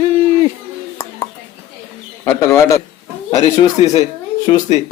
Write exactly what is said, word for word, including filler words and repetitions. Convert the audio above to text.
Water water. Hari, shoes తీసే, shoes తీ.